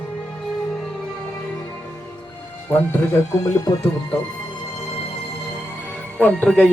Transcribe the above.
ఒంటరిగా కుమిలిపోతూ ఉంటావు, ఒంటరిగా.